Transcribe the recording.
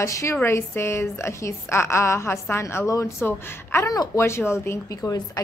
She raises her son alone. So I don't know what you all think, because